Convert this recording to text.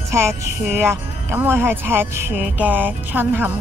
赤柱啊，咁會去赤柱嘅春坎。